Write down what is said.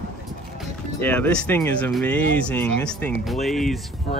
Yeah, this thing is amazing. This thing blazed